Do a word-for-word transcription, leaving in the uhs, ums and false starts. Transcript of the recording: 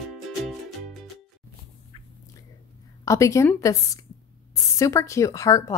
I'll begin this super cute heart block.